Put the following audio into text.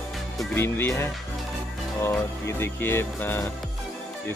तो ग्रीनरी है। और ये देखिए ये।